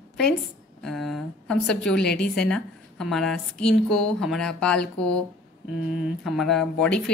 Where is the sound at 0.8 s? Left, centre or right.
Centre.